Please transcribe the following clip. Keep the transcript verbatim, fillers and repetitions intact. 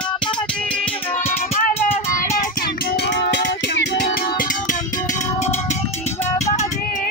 Mahadeva Har Har Shambhu Shambhu Shambhu Shiva Mahadeva.